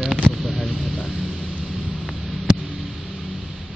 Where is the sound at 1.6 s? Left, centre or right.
Centre.